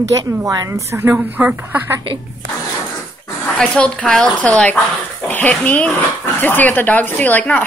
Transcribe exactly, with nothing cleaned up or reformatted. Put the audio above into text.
Getting one, so no more pie. I told Kyle to like hit me to see what the dogs do, like not